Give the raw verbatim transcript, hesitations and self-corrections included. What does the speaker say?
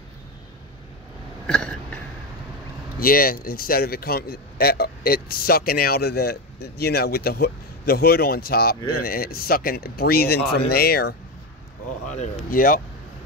Yeah, instead of it come, it sucking out of the, you know, with the hood, the hood on top, Yeah. and it sucking, breathing from air. there. All hot air. Yep.